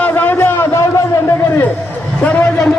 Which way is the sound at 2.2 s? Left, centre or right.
Left.